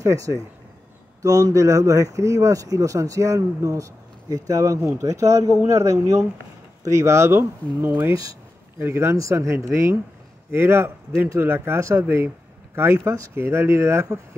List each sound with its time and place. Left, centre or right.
0.0 s speech: right